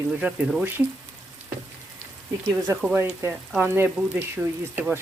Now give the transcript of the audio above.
Лежати гроші, які ви заховаєте, а не буде що їсти ваші.